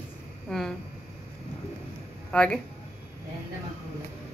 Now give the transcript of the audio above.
आगे।